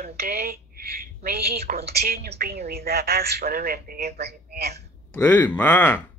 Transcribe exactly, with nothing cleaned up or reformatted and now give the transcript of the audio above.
Day. May He continue being with us forever and ever. Amen. Amen.